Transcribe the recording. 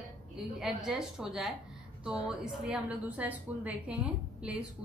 Adjust हो जाए, तो इसलिए हम लोग दूसरा स्कूल देखेंगे, प्ले स्कूल।